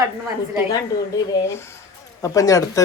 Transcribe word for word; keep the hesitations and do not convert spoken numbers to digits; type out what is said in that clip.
മനസ്സിലായി. കണ്ടുകൊണ്ട് ഇതേ. അപ്പൊ ഞാൻ അടുത്ത.